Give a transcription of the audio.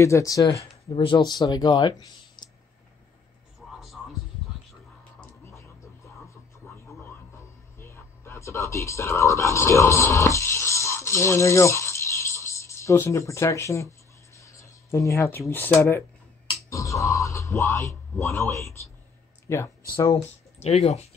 That's the results that I got. Rock songs in the country. And we count them down from 20 to 1. Yeah, that's about the extent of our math skills. And there you go. Goes into protection. Then you have to reset it. Rock Y108. Yeah, so there you go.